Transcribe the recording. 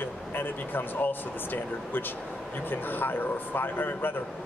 And it becomes also the standard which you can hire or fire, or rather,